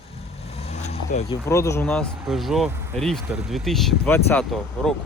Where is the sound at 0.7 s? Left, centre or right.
Centre.